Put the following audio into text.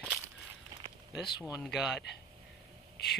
This one got chewed.